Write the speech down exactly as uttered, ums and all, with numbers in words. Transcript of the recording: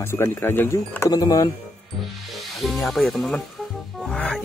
Masukkan di keranjang juga teman-teman. Lalu ini apa ya teman-teman? Wah,